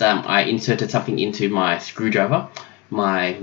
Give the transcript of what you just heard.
I inserted something into my screwdriver, my